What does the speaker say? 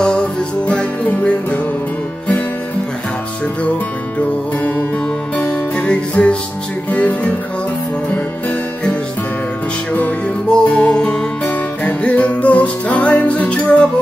Love is like a window, perhaps an open door. It exists to give you comfort, it is there to show you more. And in those times of trouble,